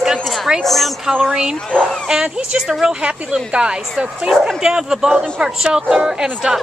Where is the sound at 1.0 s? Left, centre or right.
Centre.